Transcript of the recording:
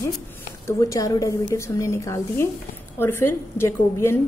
हैं। तो वो चारों डेरिवेटिव्स हमने निकाल दिए और फिर जैकोबियन